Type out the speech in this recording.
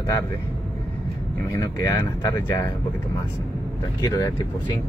Tarde. Me imagino que ya en las tardes ya es un poquito más tranquilo, ya tipo 5.